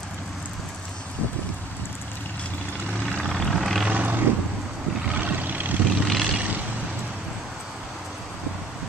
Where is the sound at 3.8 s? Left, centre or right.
Right.